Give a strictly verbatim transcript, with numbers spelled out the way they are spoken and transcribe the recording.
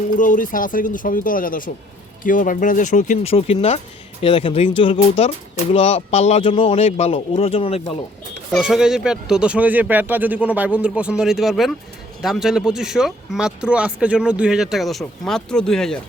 উড়োউড়ি সারাসারি কিন্তু সবই করা যায় দর্শক। কেউ ভাববে না যে শৌখিন শৌখিন না। এ দেখেন রিং চোখের কবুতর, এগুলো পাল্লার জন্য অনেক ভালো, উড়ার জন্য অনেক ভালো। দর্শক এই যে প্যাট, তো দর্শক এই যে প্যাটটা যদি কোনো ভাই বন্ধুর পছন্দ নিতে পারবেন, দাম চাইলে পঁচিশশো, মাত্র আজকের জন্য দুই হাজার টাকা দর্শক, মাত্র দুই হাজার।